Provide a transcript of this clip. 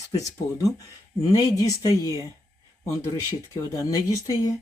Спецподу не дістає. Он до решітки вода не дістає.